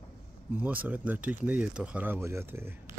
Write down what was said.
मौसम इतना ठीक नहीं है तो ख़राब हो जाते हैं।